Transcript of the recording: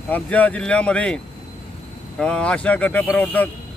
आमच्या जिल्ह्यामध्ये आशा गटप्रवर्तक.